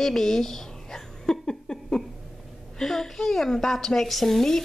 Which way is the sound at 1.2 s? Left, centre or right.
Centre.